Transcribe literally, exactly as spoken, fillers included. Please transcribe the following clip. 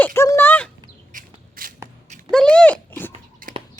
Come na. Dali.